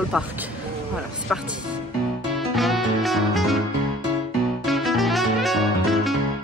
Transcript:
Le parc. Voilà, c'est parti.